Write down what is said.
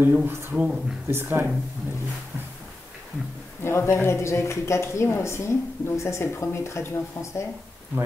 You through this climb, maybe. Et Robert, il a déjà écrit quatre livres aussi, donc ça c'est le premier traduit en français.